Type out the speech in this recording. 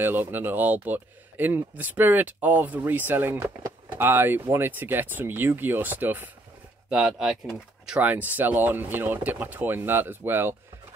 Mail opening at all, but in the spirit of the reselling, I wanted to get some Yu-Gi-Oh stuff that I can try and sell on, you know, dip my toe in that as well.